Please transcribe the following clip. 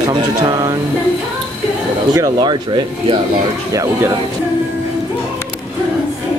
Gamjatang. We'll get a large, right? Yeah, large. Yeah, we'll get it.